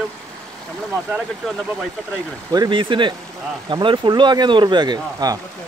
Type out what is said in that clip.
നമ്മൾ മസാല കിട്ടി വന്നപ്പോ പൈസ എത്ര ആയിക്കണേ? ഒരു പീസിന് നമ്മളൊരു ഫുള്ള് വാങ്ങിയ 100 രൂപയ്ക്ക്. ആ.